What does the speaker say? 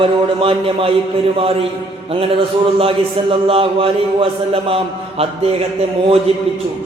അവരോട് മാന്യമായി പെരുമാറി. അങ്ങനെ റസൂലുള്ളാഹി സ്വല്ലല്ലാഹു അലൈഹി വസല്ലമ അദ്ദേഹത്തെ മോചിപ്പിച്ചു.